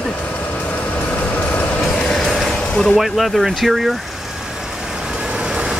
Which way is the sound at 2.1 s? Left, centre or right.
Centre.